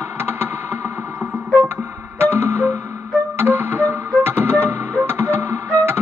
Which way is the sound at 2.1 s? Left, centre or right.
Right.